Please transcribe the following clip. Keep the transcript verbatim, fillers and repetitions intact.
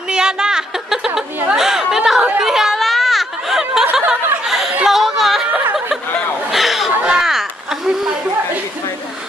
เนียนอ่ะ พี่เต๋าเนียนอ่ะ ลงก่อน ล่ะ